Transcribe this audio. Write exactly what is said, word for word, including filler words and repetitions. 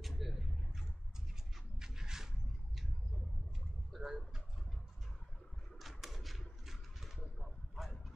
で、